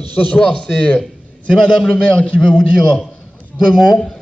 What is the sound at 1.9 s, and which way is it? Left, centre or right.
Speech, left.